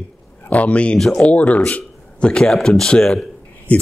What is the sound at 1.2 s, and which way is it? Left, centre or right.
A man's voice, left.